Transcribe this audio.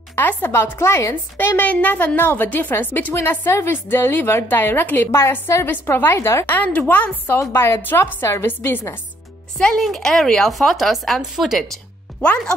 As about clients, they may never know the difference between a service delivered directly by a service provider and one sold by a drop service business. Selling aerial photos and footage. One of